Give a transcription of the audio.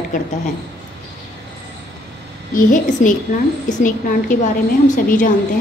करता है। ये है snake plant. Snake plant के बारे में हम सभी जानते हैं।